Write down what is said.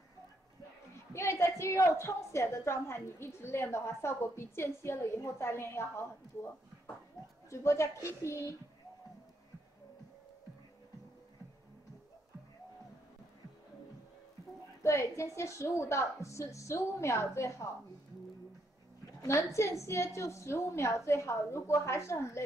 因为在肌肉充血的状态，你一直练的话，效果比间歇了以后再练要好很多。主播叫 Kitty。对，间歇15到15秒最好，能间歇就15秒最好。如果还是很累。